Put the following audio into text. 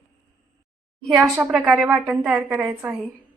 हे अशा प्रकारे वाटण तयार करायचं आहे.